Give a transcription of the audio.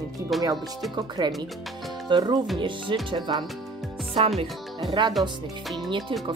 Bo miał być tylko kremik. Również życzę Wam samych radosnych chwil, nie tylko.